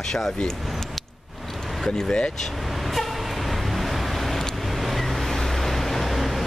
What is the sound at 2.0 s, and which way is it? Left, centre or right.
Speech, left.